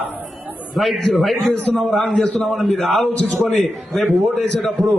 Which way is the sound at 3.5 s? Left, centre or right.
Centre.